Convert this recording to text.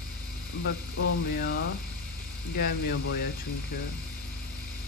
Bak olmuyor. Gelmiyor boya çünkü.